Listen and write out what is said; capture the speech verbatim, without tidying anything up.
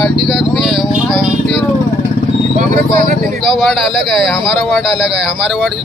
Party का आदमी है उनका, फिर उनका वार्ड अलग है, हमारा वार्ड अलग है। हमारे वार्ड।